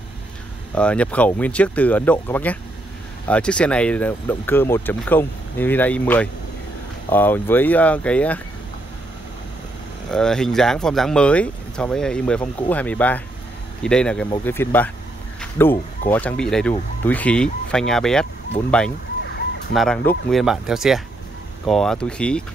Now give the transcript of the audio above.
Nhập khẩu nguyên chiếc từ Ấn Độ các bác nhé. Chiếc xe này là động cơ 1.0 Hyundai i10. Với cái hình dáng, form dáng mới so với i10 form cũ 2013 thì đây là một cái phiên bản đủ, có trang bị đầy đủ túi khí, phanh ABS, 4 bánh, na răng đúc nguyên bản theo xe, có túi khí.